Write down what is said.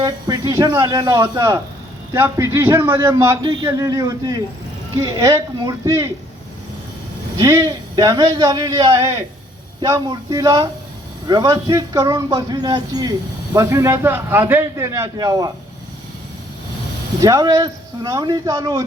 एक पिटिशन आलेलं होतं. त्या पिटिशनमध्ये मागणी केलेली होती की एक मूर्ती जी डॅमेज झालेली आहे, त्या मूर्तीला व्यवस्थित करून बसविण्याचा आदेश देण्यात यावा. ज्यावेळेस सुनावणी चालू होती.